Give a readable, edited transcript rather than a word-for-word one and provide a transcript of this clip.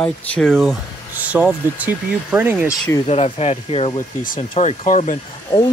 To solve the TPU printing issue that I've had here with the Centauri Carbon.